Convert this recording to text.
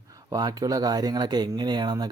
ബാക്കിയുള്ള കാര്യങ്ങളൊക്കെ എങ്ങനെയാണെന്നൊക്കെ.